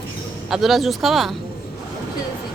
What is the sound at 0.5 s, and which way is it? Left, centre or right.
Speech, centre.